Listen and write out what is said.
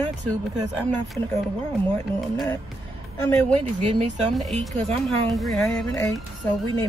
Not to, because I'm not finna go to Walmart. No, I'm not. I'm at Wendy's getting me something to eat because I'm hungry. I haven't ate, so we need.